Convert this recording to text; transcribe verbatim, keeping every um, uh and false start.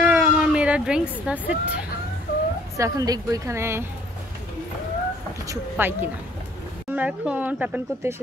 আমার মেয়েরা drinks, that's it. So এখন দেখবো এখানে কিছু পাই কিনা। আমরা এখন প্যাপেন করতে এসেছি।